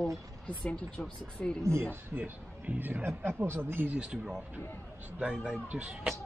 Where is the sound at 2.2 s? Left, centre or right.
Right.